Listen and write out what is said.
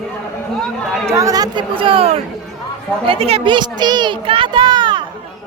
জগদ্ধাত্রী পুজোর। এদিকে বৃষ্টি, কাদা।